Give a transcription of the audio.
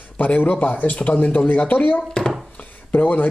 Para Europa es totalmente obligatorio, pero bueno, hay